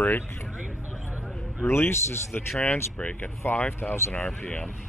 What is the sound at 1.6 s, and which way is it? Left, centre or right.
Speech, left.